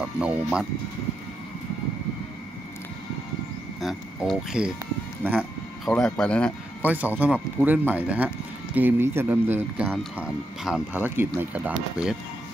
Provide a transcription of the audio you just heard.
ตโนมัติ นะโอเคนะฮะเขาแรกไปแล้วนะข้อที่2สำหรับผู้เล่นใหม่นะฮะเกมนี้จะดำเนินการผ่านภารกิจในกระดาน quest